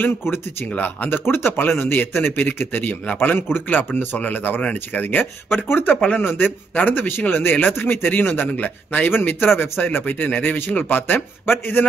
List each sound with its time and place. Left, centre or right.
0.0 s speech: left
5.2 s speech: left